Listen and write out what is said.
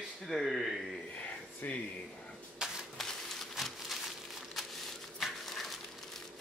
Today, let's see.